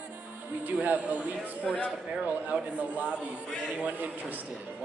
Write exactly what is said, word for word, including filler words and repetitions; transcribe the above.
We do have Elite Sports Apparel out in the lobby for anyone interested.